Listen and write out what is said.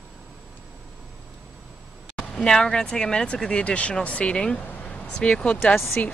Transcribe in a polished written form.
Now we're going to take a minute to look at the additional seating. This vehicle does seat